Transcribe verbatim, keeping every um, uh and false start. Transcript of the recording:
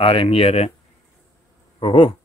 Are miere. Oh, oh.